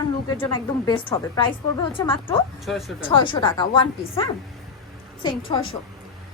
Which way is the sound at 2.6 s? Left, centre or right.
Centre.